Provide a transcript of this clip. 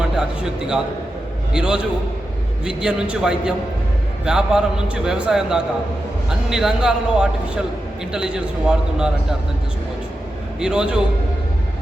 అంటే అతిశయోక్తి కాదు. ఈరోజు విద్య నుంచి వైద్యం, వ్యాపారం నుంచి వ్యవసాయం దాకా అన్ని రంగాలలో ఆర్టిఫిషియల్ ఇంటెలిజెన్స్ను వాడుతున్నారంటే అర్థం చేసుకోవచ్చు. ఈరోజు.